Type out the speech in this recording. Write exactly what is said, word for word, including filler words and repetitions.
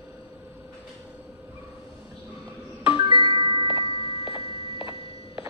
(no speech)